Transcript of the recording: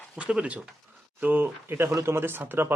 বুঝতে পেরেছো? তো এটা হলো তোমাদের সাঁতরা।